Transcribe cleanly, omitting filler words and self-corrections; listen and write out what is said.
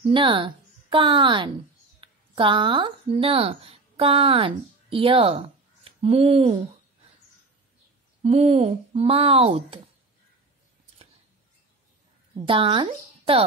न, कान, का न, कान। य, मुंह, मुंह, माउथ। दांत।